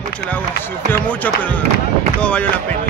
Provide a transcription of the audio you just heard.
Mucho la sufrió mucho, pero todo valió la pena.